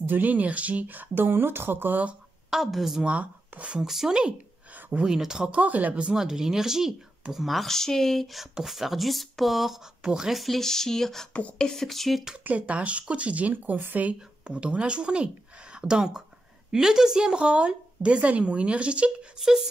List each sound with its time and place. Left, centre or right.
0.0 s speech: right
2.5 s speech: centre
3.0 s speech: right
3.8 s speech: centre
5.5 s speech: right
6.1 s speech: centre
7.7 s speech: centre
10.0 s speech: centre
10.3 s speech: centre
11.8 s speech: centre
12.4 s speech: right
14.4 s a woman's voice: right
19.3 s speech: centre